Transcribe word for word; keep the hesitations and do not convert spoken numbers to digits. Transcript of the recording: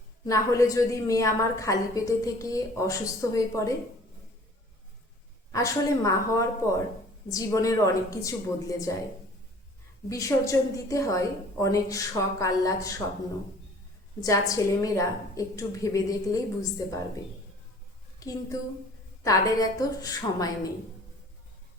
না হলে যদি মেয়ে আমার খালি পেটে থেকে অসুস্থ হয়ে পড়ে। আসলে মা হওয়ার পর জীবনের অনেক কিছু বদলে যায়, বিসর্জন দিতে হয় অনেক শখ আহ্লাদ স্বপ্ন, যা ছেলেমেয়েরা একটু ভেবে দেখলেই বুঝতে পারবে, কিন্তু তাদের এত সময় নেই।